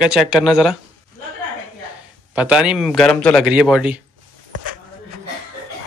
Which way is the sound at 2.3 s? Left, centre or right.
Centre.